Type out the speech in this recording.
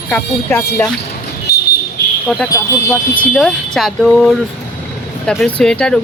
কাপড় কাচলাম, কটা কাপড় বাকি ছিল, চাদর, তারপরে সোয়েটার।